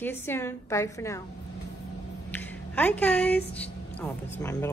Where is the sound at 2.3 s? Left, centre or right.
Centre.